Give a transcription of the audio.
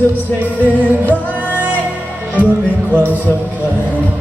ทุกสิ่งที่ร้ายล้วนมีความสำคัญ